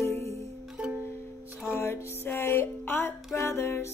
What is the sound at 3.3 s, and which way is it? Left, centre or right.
Music, left.